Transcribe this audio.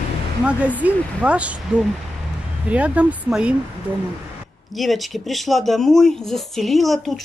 Магазин «Ваш дом». Рядом с моим домом. Девочки, пришла домой, застелила тут.